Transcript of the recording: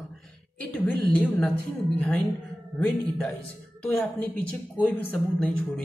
It will leave nothing behind when it dies, तो यह अपने पीछे कोई भी सबूत नहीं छोड़ेगी।